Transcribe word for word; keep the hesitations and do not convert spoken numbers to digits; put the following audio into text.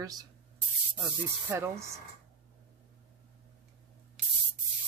Of these petals.